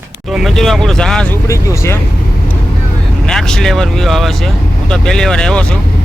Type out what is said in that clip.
તો મિત્રો, આપણું જહાજ ઉપડી ગયું છે. Next level view આવે છે. હું તો પહેલી વાર આવ્યો છું.